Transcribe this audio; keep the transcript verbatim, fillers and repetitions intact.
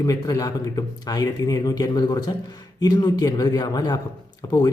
എത്ര ലാഭം കിട്ടും? ആയിരത്തിൽ നിന്ന് എഴുന്നൂറ്റി അൻപത് കുറച്ചാൽ ഇരുന്നൂറ്റി അൻപത് ഗ്രാമാ ലാഭം. അപ്പോൾ ഒരു